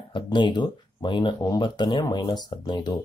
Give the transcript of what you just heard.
15 9ನೇ minus 15.